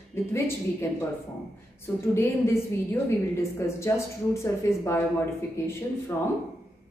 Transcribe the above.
With which we can perform. So today in this video we will discuss just root surface biomodification from